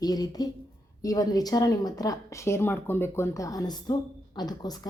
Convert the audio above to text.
ಈ ರೀತಿ ಈ ಒಂದು ವಿಚಾರ ನಿಮ್ಮ ಹತ್ರ ಶೇರ್ ಮಾಡ್ಕೊಬೇಕು ಅಂತ ಅನ್ನಿಸ್ತು, ಅದಕ್ಕೋಸ್ಕರ.